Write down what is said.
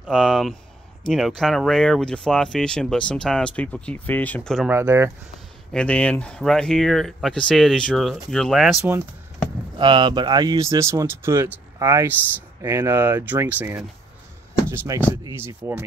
You know, kind of rare with your fly fishing, but sometimes people keep fish and put them right there. And then right here, like I said, is your last one. But I use this one to put ice and drinks in. It just makes it easy for me.